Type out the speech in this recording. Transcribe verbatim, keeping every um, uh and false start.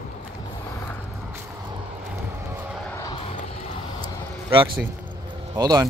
Roxy, hold on.